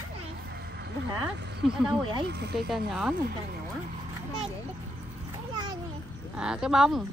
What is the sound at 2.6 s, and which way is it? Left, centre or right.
Speech, centre.